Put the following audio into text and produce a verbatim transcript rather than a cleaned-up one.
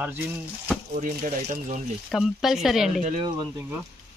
Margin oriented items only. Compulsory అండి. Tell you one thing.